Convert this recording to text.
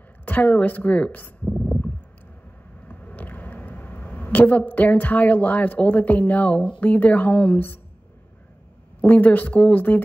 Terrorist groups. Give up their entire lives, all that they know, leave their homes, leave their schools, leave